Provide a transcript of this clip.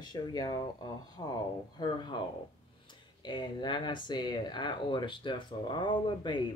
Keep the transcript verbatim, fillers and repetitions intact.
Show y'all a haul, her haul. And like I said, I order stuff for all the babies.